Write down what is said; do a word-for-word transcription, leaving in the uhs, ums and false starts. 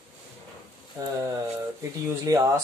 Uh, it usually asks.